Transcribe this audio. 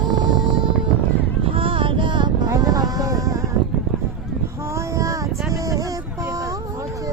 হারাবার ভয় আছে।